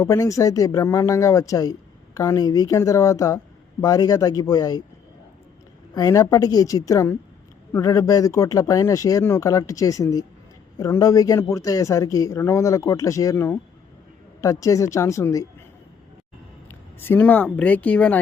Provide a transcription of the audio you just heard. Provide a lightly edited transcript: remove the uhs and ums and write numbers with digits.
Openings అయితే బ్రహ్మాండంగా వచ్చాయి. కానీ వీకెండ్ తర్వాత భారీగా తగ్గిపోయాయి. అయినప్పటికీ ఈ చిత్రం 175 కోట్ల పైన షేర్ను కలెక్ట్ చేసింది. రెండో వీకెండ్ పూర్తయ్యేసరికి 200 కోట్ల షేర్ను టచ్ చేసే ఛాన్స్ ఉంది. Cinema break even.